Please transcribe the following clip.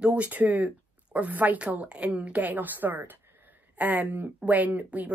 Those two were vital in getting us third when we were